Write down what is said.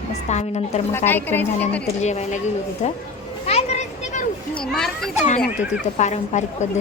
मस्त आम्ही नंतर मग कार्यक्रम झाल्यानंतर जेवायला गेलो तिथं. छान होतं तिथं पारंपरिक पद्धत.